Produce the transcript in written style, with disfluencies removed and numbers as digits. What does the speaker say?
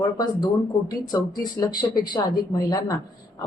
जवळपास 2 कोटी 34 लक्षपेक्षा अधिक महिलांना.